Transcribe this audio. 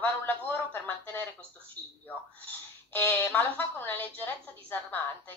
Un lavoro per mantenere questo figlio, ma lo fa con una leggerezza disarmante.